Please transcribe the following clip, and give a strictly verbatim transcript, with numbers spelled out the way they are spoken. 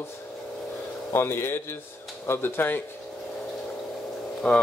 On the edges of the tank. Uh,